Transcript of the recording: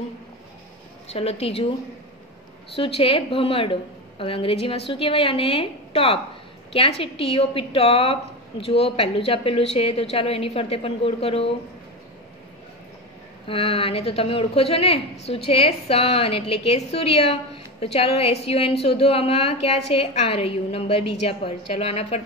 ચલો, ત્રીજું શું છે? ભમરડો. હવે અંગ્રેજીમાં શું કહેવાય આને? ટોપ. ક્યાં છે TOP, ટોપ? જુઓ, પહેલું જ આપેલું છે. તો ચાલો, એની ફરતે પણ ગોળ કરો. હા, આને તો તમે ઓળખો છો ને? શું છે? સન, એટલે કે સૂર્ય. તો ચાલો, SUN શોધો. આમાં ક્યાં છે? આ રહ્યું, નંબર બીજા પર. ચાલો, આના પર.